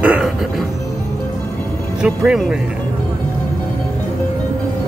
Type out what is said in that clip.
Supreme.